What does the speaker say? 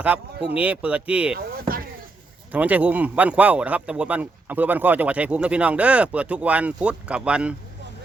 ครับพรุ่งนี้เปิดที่ ถนนชัยภูมิบ้านเข้านะครับตำบลบ้านอำเภอบ้านเข้าจังหวัดชัยภูมินะพี่น้องเด้อเปิดทุกวันพุธกับวัน